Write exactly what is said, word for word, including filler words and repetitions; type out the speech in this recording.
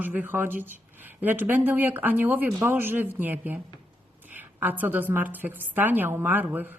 Wychodzić, lecz będą jak aniołowie Boży w niebie. A co do zmartwychwstania umarłych,